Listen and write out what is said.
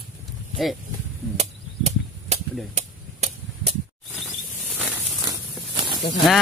Udah.